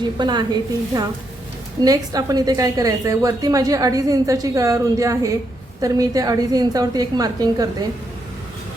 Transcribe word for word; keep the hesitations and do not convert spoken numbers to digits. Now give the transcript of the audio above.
जी पण आहे ती घ्या. नेक्स्ट आपण इथे काय करायचं आहे, वरती माझी अडीच इंचाची गळा रुंदी आहे, तर मी इथे अडीच इंचावरती एक मार्किंग करते.